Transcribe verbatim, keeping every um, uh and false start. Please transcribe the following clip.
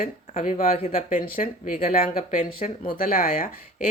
അവിവാഹിത pension, വികലാംഗ pension മുതലായ.